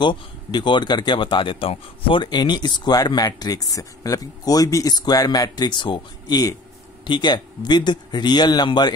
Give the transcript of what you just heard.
को डिकोड करके बता देता हूं। For any square matrix, मतलब कोई भी स्क्वायर मैट्रिक्स हो ए, ठीक है, with real number.